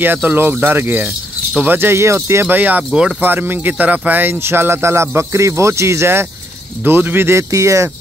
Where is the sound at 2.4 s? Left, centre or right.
Right.